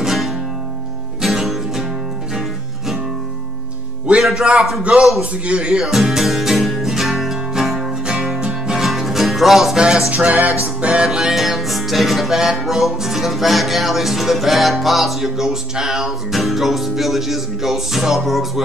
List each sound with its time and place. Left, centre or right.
0.0 s music: centre
4.1 s music: right
4.4 s a man's voice: right
5.9 s music: centre
10.1 s music: right
11.1 s music: centre